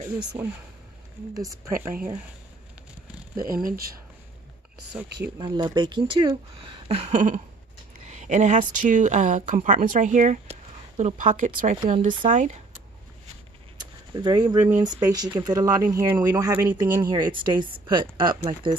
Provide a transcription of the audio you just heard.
This one, this print right here, the image, so cute. I love baking too. And it has two compartments right here, little pockets right there on this side. Very roomy and spacious. You can fit a lot in here, and we don't have anything in here. It stays put up like this.